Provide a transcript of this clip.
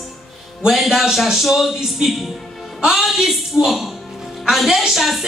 When thou shalt show these people all this work, and they shall say,